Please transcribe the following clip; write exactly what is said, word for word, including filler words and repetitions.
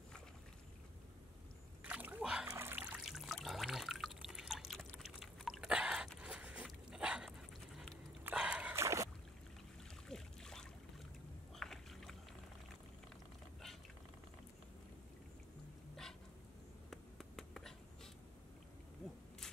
Đấy.